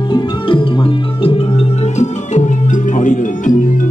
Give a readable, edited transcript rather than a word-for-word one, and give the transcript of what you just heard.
มา เอานี่เลย